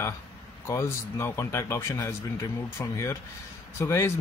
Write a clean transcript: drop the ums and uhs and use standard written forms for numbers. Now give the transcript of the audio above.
Calls. Now contact option has been removed from here. So guys,